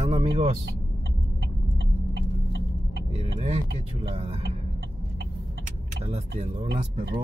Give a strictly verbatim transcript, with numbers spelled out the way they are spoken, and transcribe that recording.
Amigos, miren, eh, qué chulada. Están las tiendonas, perro.